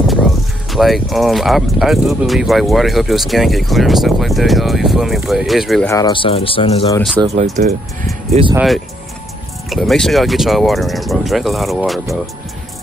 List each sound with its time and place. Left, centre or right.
0.7 s speech: centre
5.9 s speech: centre
7.2 s speech: right
8.5 s speech: centre